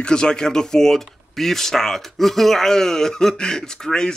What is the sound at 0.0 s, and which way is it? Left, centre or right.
Speech, centre.